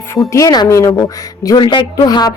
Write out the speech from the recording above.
ফুটিয়ে নামিয়ে নেবো। ঝোলটা একটু হাফ।